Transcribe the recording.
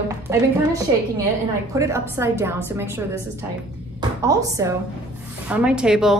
I've been kind of shaking it and I put it upside down, so make sure this is tight. Also, on my table,